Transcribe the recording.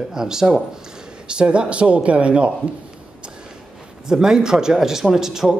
And so on. So that's all going on. The main project, I just wanted to talk